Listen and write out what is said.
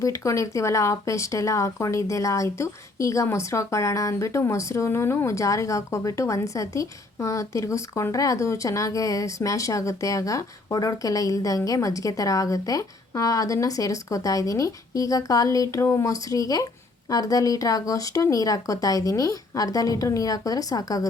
ಬಿಟ್ಕೊಂಡಿರ್ತೀವಲ್ಲ ಆ ಪೇಸ್ಟೆಲ್ಲ ಹಾಕ್ಕೊಂಡಿದ್ದೆಲ್ಲ ಆಯಿತು. ಈಗ ಮೊಸರು ಹಾಕೊಳ್ಳೋಣ ಅಂದ್ಬಿಟ್ಟು ಮೊಸರೂ ಜಾರಿಗೆ ಹಾಕ್ಕೊಬಿಟ್ಟು ಒಂದು ಸತಿ ತಿರುಗಿಸ್ಕೊಂಡ್ರೆ ಅದು ಚೆನ್ನಾಗೇ ಸ್ಮ್ಯಾಶ್ ಆಗುತ್ತೆ. ಆಗ ಒಡೊಡ್ಕೆಲ್ಲ ಇಲ್ದಂಗೆ ಮಜ್ಜಿಗೆ ಥರ ಆಗುತ್ತೆ. ಅದನ್ನು ಸೇರಿಸ್ಕೊತಾ ಇದ್ದೀನಿ. ಈಗ 1/4 ಲೀಟ್ರು ಮೊಸರಿಗೆ ಅರ್ಧ ಲೀಟ್ರ್ ಆಗೋಷ್ಟು ನೀರು ಹಾಕ್ಕೋತಾ ಇದ್ದೀನಿ. ಅರ್ಧ ಲೀಟ್ರು ನೀರು ಹಾಕಿದ್ರೆ ಸಾಕಾಗುತ್ತೆ.